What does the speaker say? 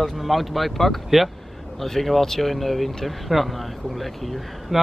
Dat is mijn mountainbike pak. Ja. Dat vind ik wel chill in de winter. Ja. Dan kom ik lekker hier. Nou.